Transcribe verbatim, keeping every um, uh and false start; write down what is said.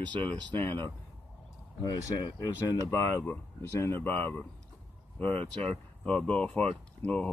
Celestina. It's in, it's in the Bible. It's in the Bible. Uh, uh, uh,